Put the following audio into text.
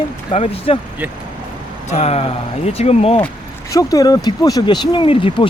마음에 드시죠? 예. 자, 이게 지금 뭐 쇼크도 여러분 빅4 쇼크이에요. 16mm big4.